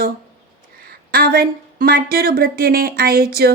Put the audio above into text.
അവൻ മറ്റൊരു ഭൃത്യനെ അയച്ചു.